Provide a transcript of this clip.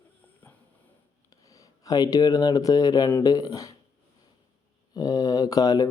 Height വരുന്നിടത്ത് രണ്ട് കാല്.